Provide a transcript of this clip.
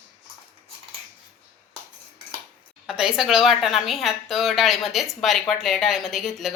आता हे सगळं वाटण आम्ही ह्यात डाळीमध्येच बारीक वाटलेल्या डाळीमध्ये घेतलं.